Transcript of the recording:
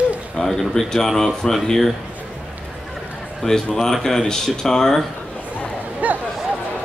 We're going to bring John up front here. Plays melodica and his sitar.